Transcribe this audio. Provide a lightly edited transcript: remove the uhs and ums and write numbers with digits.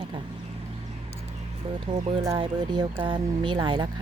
ค่ะ เบอร์โทรเบอร์ไลน์เบอร์เดียวกันมีหลายราคา